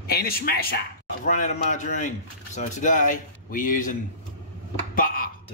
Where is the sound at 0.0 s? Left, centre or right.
Left.